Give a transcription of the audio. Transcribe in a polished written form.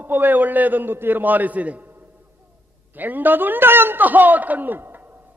ರೂಪವೇ ಒಳ್ಳೆಯದೆಂದು ತೀರ್ಮಾನಿಸಿದೆ. ಕೆಂಡದುಂಡೆಯಂತಹ ಕಣ್ಣು.